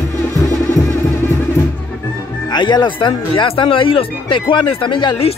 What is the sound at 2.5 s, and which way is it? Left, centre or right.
Speech, left.